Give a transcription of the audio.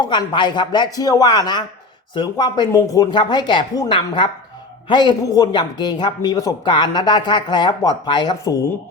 องกันภัยครับ และเชื่อว่านะ เสริมความเป็นมงคลครับให้แก่ผู้นำครับ ให้ผู้คนยำเกรงครับ มีประสบการณ์นะด้านค่าแคล้วปลอดภัยครับสูง